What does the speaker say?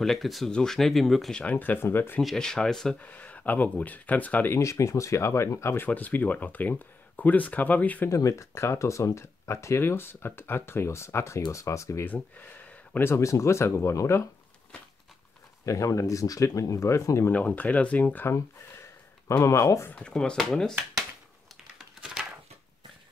Collected so schnell wie möglich eintreffen wird. Finde ich echt scheiße. Aber gut, ich kann es gerade eh nicht spielen, ich muss viel arbeiten, aber ich wollte das Video heute noch drehen. Cooles Cover, wie ich finde, mit Kratos und Atreus. Atreus war es gewesen. Und ist auch ein bisschen größer geworden, oder? Ja, hier haben wir dann diesen Schlitten mit den Wölfen, den man ja auch im Trailer sehen kann. Machen wir mal auf. Ich gucke, was da drin ist.